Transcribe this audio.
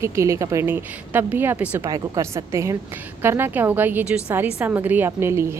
केले का पेड़ नहीं, तब भी आप इस उपाय को कर सकते हैं। करना क्या होगा, ये जो सारी सामग्री आपने ली।